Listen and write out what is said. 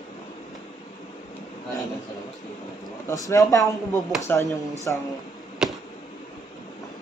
Tapos meron pa akong bubuksan yung isang.